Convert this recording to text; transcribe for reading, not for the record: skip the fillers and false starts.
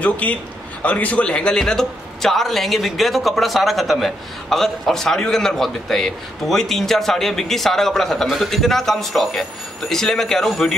जो कि अगर किसी को लहंगा लेना है तो 4 लहंगे बिक गए तो कपड़ा सारा खत्म है। अगर और साड़ियों के अंदर बहुत बिकता है ये, तो वही 3-4 साड़ियाँ बिक गई, सारा कपड़ा खत्म है। तो इतना कम स्टॉक है, तो इसलिए मैं कह रहा हूँ वीडियो।